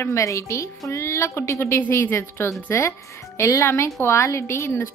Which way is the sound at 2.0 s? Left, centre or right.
Left.